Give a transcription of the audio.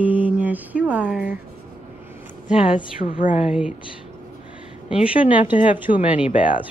Yes, you are. That's right. And you shouldn't have to have too many baths.